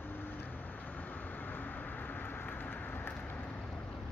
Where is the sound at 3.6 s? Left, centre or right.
Left.